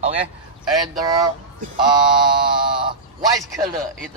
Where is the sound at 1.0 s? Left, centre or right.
Centre.